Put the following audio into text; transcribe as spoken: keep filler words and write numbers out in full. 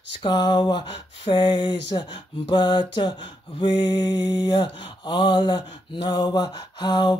Scarface, but we all know how.